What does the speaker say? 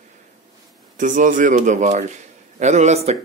Ez azért odavág. Erről lesznek.